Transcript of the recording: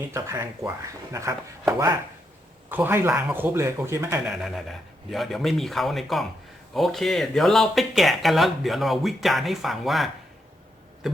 จะแพงกว่านะครับ แต่ว่า เขาให้รางมาครบเลย โอเคไหมอ่ะนะเดี๋ยวไม่มีเขาในกล้อง โอเค เดี๋ยวเราไปแกะกันแล้ว เดี๋ยวเราวิจารณ์ให้ฟังว่า